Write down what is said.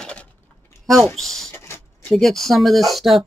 Helps to get some of this stuff.